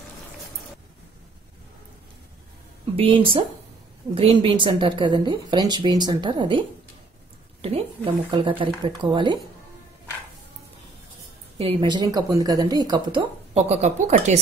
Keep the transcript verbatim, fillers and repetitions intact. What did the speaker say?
Beans, green beans అంటారు కదండి, French beans అంటారు, అది వీటిని ఇలా ముక్కలుగా తరిగి పెట్టుకోవాలి. ఈ మెజరింగ్ కప్ ఉంది కదండి, ఈ కప్పుతో ఒక కప్పు కట్ చేసి.